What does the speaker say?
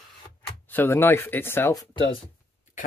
So the knife itself does